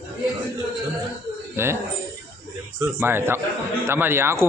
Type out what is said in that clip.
હે મારે તમારી આંખો.